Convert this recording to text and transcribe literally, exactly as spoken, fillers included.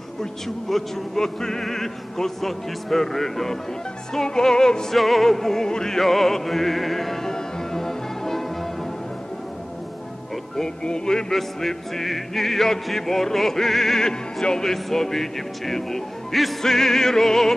Ой, чула, чула ти, козак із переляку сховався в бур'яни. А то були мисливці, ніякі вороги, взяли собі дівчину і сиро.